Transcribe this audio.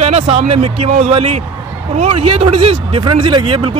है ना सामने मिक्की माउस वाली, और वो ये थोड़ी सी डिफरेंट सी लगी है, बिल्कुल।